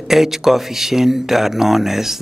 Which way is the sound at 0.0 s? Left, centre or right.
Centre.